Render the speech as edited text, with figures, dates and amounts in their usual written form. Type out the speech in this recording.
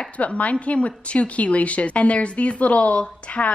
But mine came with 2 key leashes, and there's these little tabs.